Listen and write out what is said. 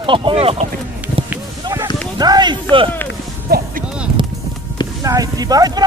ナイスナイスリバイス。